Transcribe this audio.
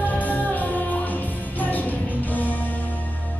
Pleasure.